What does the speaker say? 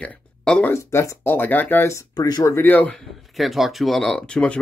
Otherwise, that's all I got, guys. Pretty short video. Can't talk too much.